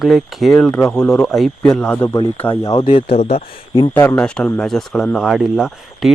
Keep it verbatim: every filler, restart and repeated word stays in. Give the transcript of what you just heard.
K L Rahul ಅವರು I P L ಆದ ಬಳಿಕ ಯಾವುದೇ ಥರದ ಇಂಟರ್ನ್ಯಾಷನಲ್ ಮ್ಯಾಚಸ್ಗಳನ್ನು ಆಡಿಲ್ಲ. ಟಿ.